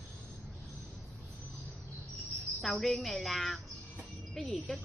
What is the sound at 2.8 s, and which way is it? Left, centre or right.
Speech, centre.